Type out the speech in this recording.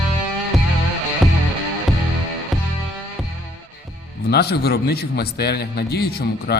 В наших виробничих майстернях на діючому крані.